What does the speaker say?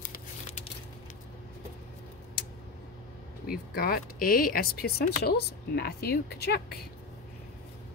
We've got a SP Essentials Matthew Tkachuk.